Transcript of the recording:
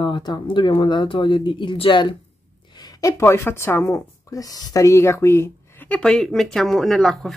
Dobbiamo andare a togliergli il gel e poi facciamo questa riga qui e poi mettiamo nell'acqua.